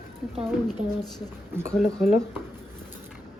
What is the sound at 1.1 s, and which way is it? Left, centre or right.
Speech, centre.